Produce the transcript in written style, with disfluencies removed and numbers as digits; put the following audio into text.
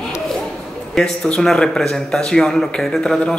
Esto es una representación, lo que hay detrás de nosotros.